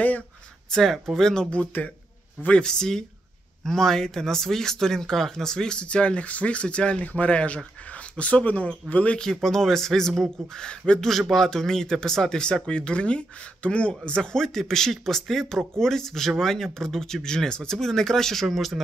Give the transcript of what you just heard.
Це повинно бути, ви всі маєте на своїх сторінках, в своїх соціальних мережах, особливо великі панове з Фейсбуку, ви дуже багато вмієте писати всякої дурні, тому заходьте, пишіть пости про користь вживання продуктів бджільництва. Це буде найкраще, що ви можете.